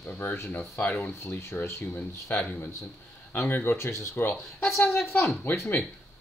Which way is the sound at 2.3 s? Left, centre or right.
Left.